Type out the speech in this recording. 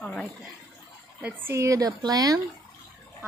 Alright, let's see the plant.